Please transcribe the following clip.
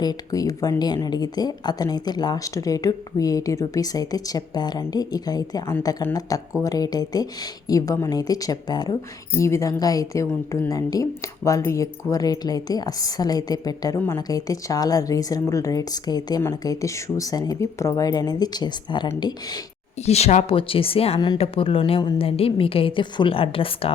రేటుకు ఇవ్వండి అని అడిగితే అతనైతే last rate 280 rupees అయితే చెప్పారండి. ఇక అయితే అంతకన్నా తక్కువ రేట్ అయితే ఇవ్వమని అయితే చెప్పారు. ఈ విధంగా అయితే ఉంటుందండి. వాళ్ళు ఎక్కువ రేట్లు అయితే అస్సలు అయితే పెట్టరు. మనకైతే చాలా రీజనబుల్ రేట్స్కి అయితే మనకైతే షూస్ అనేవి ప్రొవైడ్ అనేది చేస్తారండి. ఈ షాప్ వచ్చేసి అనంతపూర్లోనే ఉందండి. మీకైతే ఫుల్ అడ్రస్.